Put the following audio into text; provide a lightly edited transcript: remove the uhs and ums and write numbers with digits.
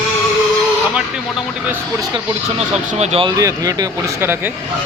খামারটি মোটামুটি বেশ পরিষ্কার পরিচ্ছন্ন, সবসময় জল দিয়ে ধুয়ে টুয়ে পরিষ্কার রাখে।